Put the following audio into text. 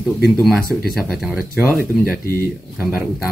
Untuk pintu masuk Desa Bajangrejo itu menjadi gambar utama.